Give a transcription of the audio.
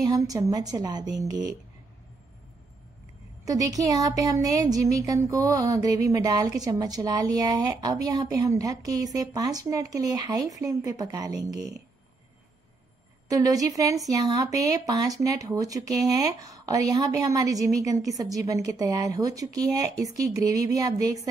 हम चम्मच चला देंगे। तो देखिए यहाँ पे हमने जिमीकंद को ग्रेवी में डाल के चम्मच चला लिया है। अब यहाँ पे हम ढक के इसे 5 मिनट के लिए हाई फ्लेम पे पका लेंगे। तो लो जी फ्रेंड्स, यहाँ पे 5 मिनट हो चुके हैं और यहाँ पे हमारी जिमीकंद की सब्जी बनके तैयार हो चुकी है। इसकी ग्रेवी भी आप देख सकते।